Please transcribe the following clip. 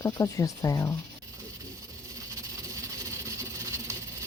깎아주셨어요.